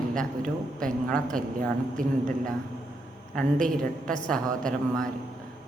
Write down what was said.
അല്ല, ഒരു പെങ്ങളെ കല്യാണത്തിനുണ്ടല്ലോ രണ്ട് ഇരട്ട സഹോദരന്മാർ.